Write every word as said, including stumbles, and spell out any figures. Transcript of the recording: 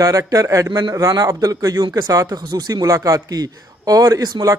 Director admin Rana Abdul Qayyum के साथ खसूसी मुलाकात की और इस मुलाकात।